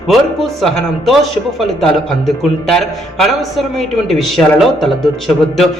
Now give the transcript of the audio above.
ఓర్పు సహనంతో శుభ ఫలితాలు అందుకుంటారు. అనవసరమైనటువంటి విషయాలలో తలదూర్చవద్దు.